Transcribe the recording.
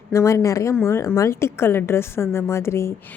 இந்த மாதிரி நிறையா multi colour dress அந்த மாதிரி.